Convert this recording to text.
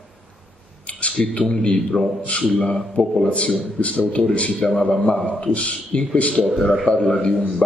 scritto un libro sulla popolazione. Quest'autore si chiamava Malthus. In quest'opera parla di un